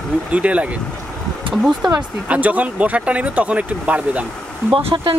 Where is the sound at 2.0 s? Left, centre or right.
Right.